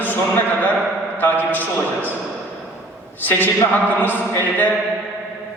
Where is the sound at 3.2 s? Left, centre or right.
Left.